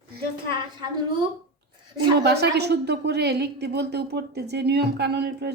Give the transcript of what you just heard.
যথা সাধুরূপ। কোনো ভাষাকে শুদ্ধ করে লিখতে, বলতে ও পড়তে যে নিয়ম কানুনের প্রয়োজন।